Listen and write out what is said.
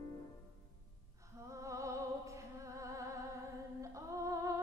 How can